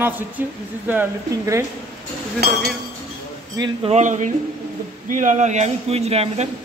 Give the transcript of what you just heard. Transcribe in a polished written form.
Off switch. This is the lifting crane. This is the wheel roller wheel. The wheel all are having 2-inch diameter.